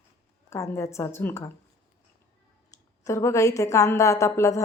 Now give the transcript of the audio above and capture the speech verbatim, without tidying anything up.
कांद्याचा झुणका. तर बघा, इथे कांदा आता आपला झा.